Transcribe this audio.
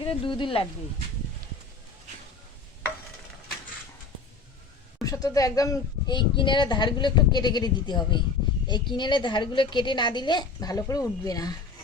দুদিন লাগবে। তো একদম এই কিনারে ধারগুলো একটু কেটে কেটে দিতে হবে। এই কিনারে ধারগুলো কেটে না দিলে ভালো করে উঠবে না।